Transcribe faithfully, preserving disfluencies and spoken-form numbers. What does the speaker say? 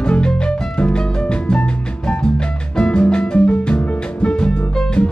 (no speech)